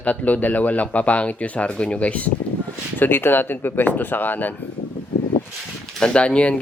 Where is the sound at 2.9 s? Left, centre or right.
Left.